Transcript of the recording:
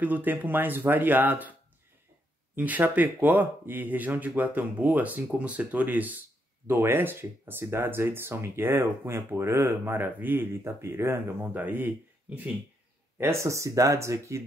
Pelo tempo mais variado. Em Chapecó e região de Guatambu, assim como setores do oeste, as cidades aí de São Miguel, Cunha Porã, Maravilha, Itapiranga, Mondaí, enfim, essas cidades aqui